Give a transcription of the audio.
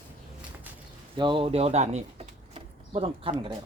เดี๋ยวด้านนี้ บ่ต้องคั่นก็ได้